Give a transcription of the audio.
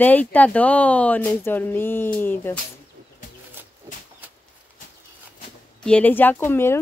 Deitadones, dormidos. E eles já comeram.